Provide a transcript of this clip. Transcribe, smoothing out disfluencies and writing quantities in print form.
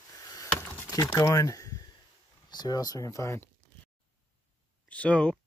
Keep going. See what else we can find. So,